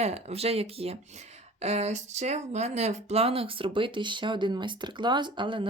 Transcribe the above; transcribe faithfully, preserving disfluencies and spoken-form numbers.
вже як є. Ще в мене в планах зробити ще один майстер-клас, але,